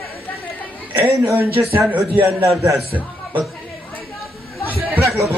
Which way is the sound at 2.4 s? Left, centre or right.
Right.